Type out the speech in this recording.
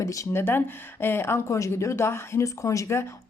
için neden ankonjüge diyoruz? Daha henüz konjüge.